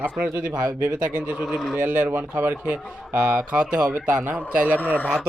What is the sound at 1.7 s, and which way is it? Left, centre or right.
Speech, right.